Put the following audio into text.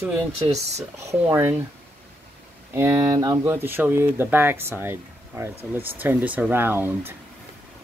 2 inches horn, and I'm going to show you the back side. Alright, so let's turn this around.